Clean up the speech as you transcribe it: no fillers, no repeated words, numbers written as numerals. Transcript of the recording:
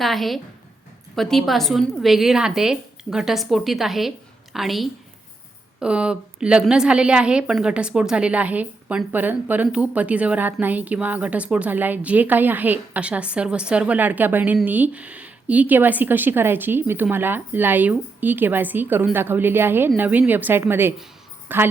आहे, पतीपासून वेगळी राहते, घटस्फोटित आहे आणि लग्न झालेले आहे पण घटस्फोट झालेला आहे, पण परंतु पतीजवळ राहत नाही किंवा घटस्फोट झाला आहे, जे काही आहे, अशा सर्व सर्व लाडक्या बहिणींनी eKYC कशी करायची, मी तुम्हाला लाईव्ह eKYC करून दाखवलेली आहे. नवीन वेबसाईटमध्ये खाली.